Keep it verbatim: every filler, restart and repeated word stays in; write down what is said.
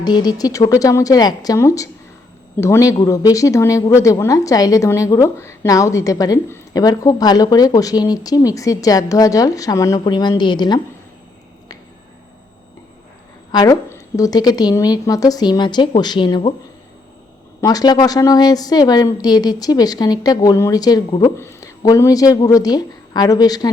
দিয়ে দিচ্ছি ছোটো চামচের এক চামচ ধনে গুঁড়ো। বেশি ধনে গুঁড়ো দেবো না, চাইলে ধনে গুঁড়ো নাও দিতে পারেন। এবার খুব ভালো করে কষিয়ে নিচ্ছি। মিক্সির জার ধোয়া জল সামান্য পরিমাণ দিয়ে দিলাম। আরও দু থেকে তিন মিনিট মতো সিম আছে কষিয়ে নেব। মশলা কষানো হয়ে এসছে। এবার দিয়ে দিচ্ছি বেশ খানিকটা গোলমরিচের গুঁড়ো। গোলমরিচের গুঁড়ো দিয়ে আরও বেশ খানিক।